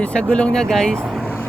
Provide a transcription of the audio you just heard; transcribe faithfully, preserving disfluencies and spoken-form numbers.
Sa gulong niya guys,